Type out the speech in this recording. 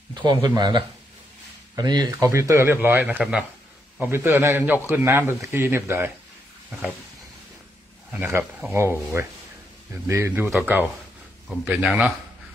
ท่วมขึ้นมาแล้ว อันนี้คอมพิวเตอร์เรียบร้อยนะครับเนาะ คอมพิวเตอร์น่าจะยกขึ้นน้ำตะกี้นี่ได้นะครับ นะครับ โอ้ย ดีดูตั๋วเก่า ก็บ่เป๋นหยังเนาะ